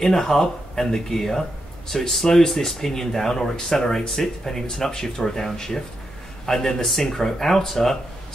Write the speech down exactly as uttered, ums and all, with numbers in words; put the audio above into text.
Inner hub and the gear, so it slows this pinion down or accelerates it, depending if it's an upshift or a downshift. And then the synchro outer.